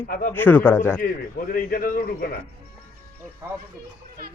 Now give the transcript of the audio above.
শুরু করা যাক।